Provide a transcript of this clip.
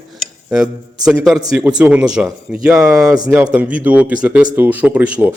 Санітарці оцього ножа. Я зняв там відео після тесту, що прийшло.